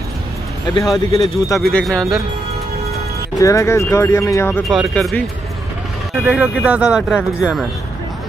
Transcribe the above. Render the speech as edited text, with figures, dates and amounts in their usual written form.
अभी हादी के लिए जूता भी देखना है अंदर। तो ना इस गाड़ी हमने यहाँ पे पार्क कर दी। देख लो कितना ज़्यादा ट्रैफिक जैम है।